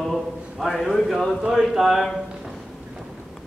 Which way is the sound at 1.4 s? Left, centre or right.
Centre.